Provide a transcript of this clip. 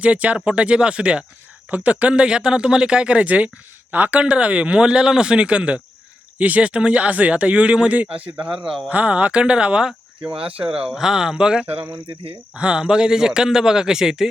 4 फुटाचे बी असू द्या, फक्त कंद घेताना तुम्हाला काय करायचं आहे, अखंड राहावे, मोडलेला नसून कंद. विशेष म्हणजे असं आहे. आता व्हिडिओमध्ये अशी धार राहावा. हां, अखंड राहावा. किंवा अशा राहावा. हां, बघा. त्याला म्हणते हे. हां, बघा, त्याचे कंद बघा कसे आहेत ते.